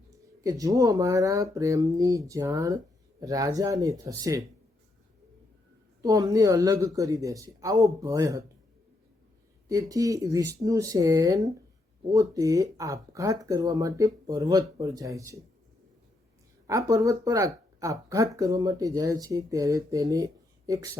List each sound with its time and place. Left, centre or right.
0.4 s speech: centre
6.0 s speech: centre
9.9 s speech: centre
16.6 s speech: centre